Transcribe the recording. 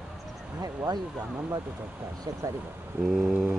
아이, 와이가 안 봐도 좋다, 색깔이고.